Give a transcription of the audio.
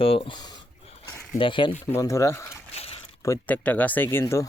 তো দেখেন বন্ধুরা, প্রত্যেকটা গাছেই কিন্তু।